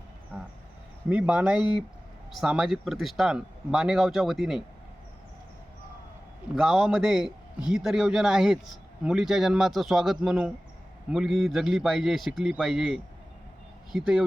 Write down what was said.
हां, मी बानाई सामाजिक प्रतिष्ठान बाणेगावच्या वतीने गावामध्ये ही तर योजना आहेच, मुलीच्या जन्माचं स्वागत म्हणू, मुलगी जगली पाहिजे, शिकली पाहिजे, ही तर.